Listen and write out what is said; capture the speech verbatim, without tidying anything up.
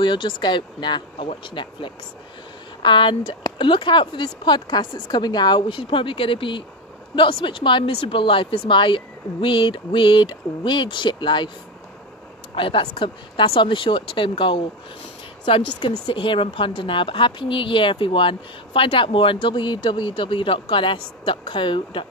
You'll just go, nah, I'll watch Netflix. And look out for this podcast that's coming out, which is probably gonna be not so much my miserable life as my weird, weird, weird shit life. Uh, that's come, that's on the short-term goal. So I'm just gonna sit here and ponder now. But Happy New Year, everyone. Find out more on w w w dot goddess dot co dot.